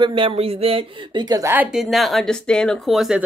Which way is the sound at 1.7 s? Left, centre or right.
Centre.